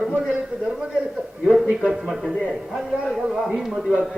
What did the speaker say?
ಧರ್ಮದಲ್ಲಿತ್ತು, ಧರ್ಮದಲ್ಲಿತ್ತು. ಇವತ್ತು ನೀ ಖರ್ಚು ಮಾಡ್ತಿದ್ರೆ ಯಾರಿಗೆ? ಅದು ಯಾರಿಗಲ್ವಾ? ನೀನ್ ಮದುವೆ.